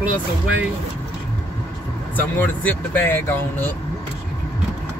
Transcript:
Plus away. So I'm going to zip the bag on up.